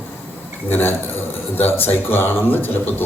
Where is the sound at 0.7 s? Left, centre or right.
Left.